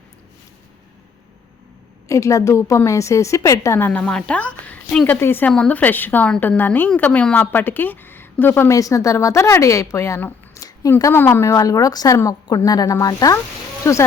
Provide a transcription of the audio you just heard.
ఇట్లా ధూపం వేసేసి పెట్టాను అన్నమాట. ఇంకా తీసే ముందు ఫ్రెష్గా ఉంటుందని ఇంకా మేము అప్పటికి ధూపం వేసిన తర్వాత రెడీ అయిపోయాను. ఇంకా మా మమ్మీ వాళ్ళు కూడా ఒకసారి మొక్కుకుంటున్నారన్నమాట. చూసారు.